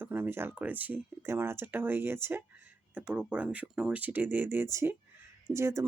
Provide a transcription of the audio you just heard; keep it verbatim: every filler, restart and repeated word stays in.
তখন আমি জাল করেছি। এতে আমার আচারটা হয়ে গিয়েছে। তারপর উপর আমি শুকনো মরিচ ছিটিয়ে দিয়ে দিয়েছি। যেহেতু।